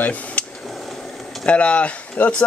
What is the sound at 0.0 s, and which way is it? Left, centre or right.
Speech, left.